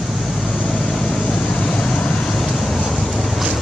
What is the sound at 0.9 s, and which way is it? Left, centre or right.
Vehicle, centre.